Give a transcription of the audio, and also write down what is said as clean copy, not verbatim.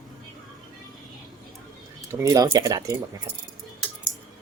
ตรงนี้เราต้องแกะกระดาษทิ้งหมดนะครับ